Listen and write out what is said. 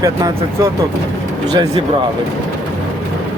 15 соток вже зібрали.